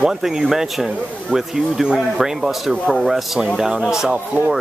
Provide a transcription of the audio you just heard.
One thing you mentioned with you doing Brainbuster Pro Wrestling down in South Florida.